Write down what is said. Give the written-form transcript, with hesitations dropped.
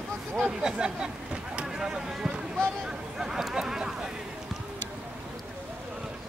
Όχι,